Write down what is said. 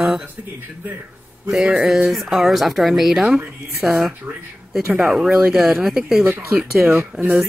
There is ours after I made them. So they turned out really good, and I think they look cute too. And those